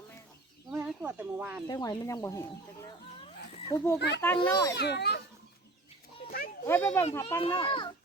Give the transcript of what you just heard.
บ่แม่นขวดแต่เมื่อวาน แต่หวยมันยังบ่แห้ง ผู้ผาตั้งน้อยผู้ เฮ้ยไปเบิ่งผาตั้งน้อย